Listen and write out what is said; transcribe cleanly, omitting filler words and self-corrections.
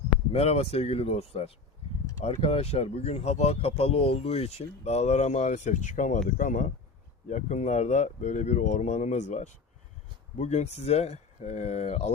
Merhaba sevgili dostlar. Arkadaşlar, bugün hava kapalı olduğu için dağlara maalesef çıkamadık ama yakınlarda böyle bir ormanımız var. Bugün size